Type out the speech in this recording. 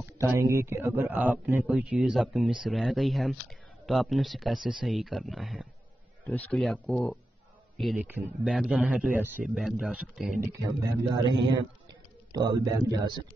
बताएंगे कि अगर आपने कोई चीज़ आपकी मिस रह गई है तो आपने उसे कैसे सही करना है। तो इसके लिए आपको ये देखें, बैक जाना है तो ऐसे बैक जा सकते हैं। देखिए हम बैक जा रहे हैं तो आप बैक जा सकते।